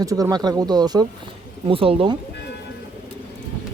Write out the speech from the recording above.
চোখের মাখরা কবুতর দর্শক, মুসলদম।